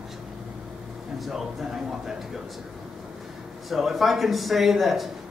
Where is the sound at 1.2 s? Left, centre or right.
Centre.